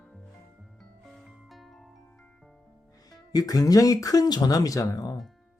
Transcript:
이게 굉장히 큰 전압이잖아요.